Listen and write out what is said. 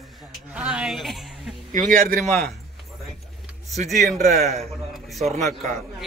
இவங்க யார் தெரியுமா? சுஜி என்ற சொர்ணக்கா.